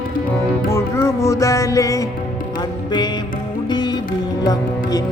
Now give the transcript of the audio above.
முழு முதலே அன்பே முடிவிலா.